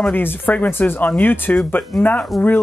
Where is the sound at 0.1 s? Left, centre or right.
Left.